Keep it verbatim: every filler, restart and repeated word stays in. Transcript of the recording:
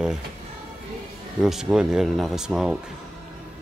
Uh, we used to go in there and have a smoke.